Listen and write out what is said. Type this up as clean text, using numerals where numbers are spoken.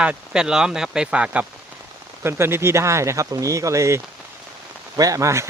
แวดล้อมนะครับ ไปฝากกับ เพื่อนๆพี่ๆได้นะครับ ตรงนี้ก็เลย แวะมา